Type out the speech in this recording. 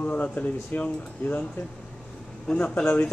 A la televisión, ayudante. Unas palabritas.